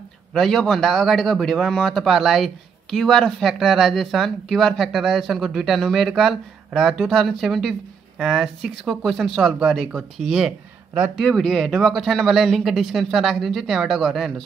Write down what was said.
र योभन्दा अगाडिको भिडियोमा म तपाईँहरूलाई क्युआर फ्याक्टराइजेसनको दुईवटा न्युमेरिकल र 2076को क्वेसन सल्भ गरेको थिएँ र त्यो भिडियो हेर्नुभएको छैन भने लिङ्क डिस्क्रिप्सनमा राखिदिन्छु, त्यहाँबाट गएर हेर्नु।